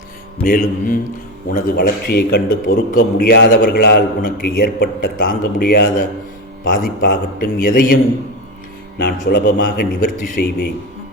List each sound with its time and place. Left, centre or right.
0.4 s a man's voice: left
9.0 s a man's voice: left